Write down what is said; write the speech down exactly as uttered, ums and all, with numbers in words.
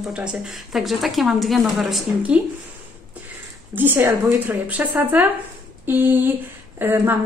Po czasie. Także takie mam dwie nowe roślinki. Dzisiaj albo jutro je przesadzę i mam.